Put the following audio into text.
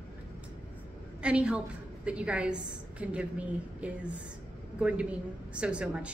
Any help that you guys can give me is going to mean so, so much.